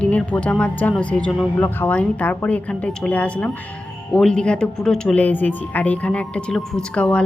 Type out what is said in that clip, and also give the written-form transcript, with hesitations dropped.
দিনের পচা মাছ জানো, সেই জন্য ওগুলো খাওয়াইনি। তারপরে এখানটায় চলে আসলাম, ওল্ড দীঘাতে পুরো চলে এসেছি। আর এখানে একটা ছিল ফুচকাওয়ালা।